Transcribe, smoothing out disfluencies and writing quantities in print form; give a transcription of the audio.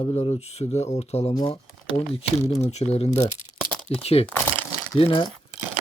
Ölçüsü de ortalama 12 milim ölçülerinde. 2. Yine.